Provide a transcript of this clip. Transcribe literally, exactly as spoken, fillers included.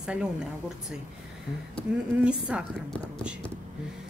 Соленые огурцы. Не с сахаром, короче.